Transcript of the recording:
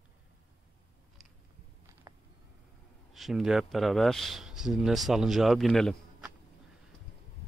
Şimdi hep beraber sizinle salıncağa binelim.